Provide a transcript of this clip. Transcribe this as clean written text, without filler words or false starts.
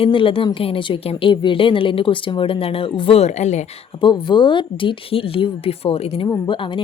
എന്നുള്ളത് നമുക്ക് എങ്ങനെ ചോദിക്കാം? എവിടെ എന്നുള്ളതിന്റെ ക്വസ്റ്റ്യൻ വേർഡ് എന്താണ്? വേർ അല്ലേ? അപ്പോൾ where did he live before? ഇതിനു മുമ്പ് അവൻ.